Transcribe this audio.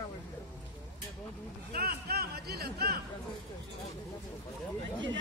Там, там, Адиля, там!